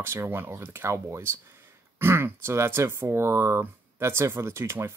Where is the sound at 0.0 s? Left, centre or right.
Right.